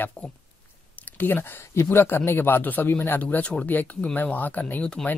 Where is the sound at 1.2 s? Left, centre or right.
Left.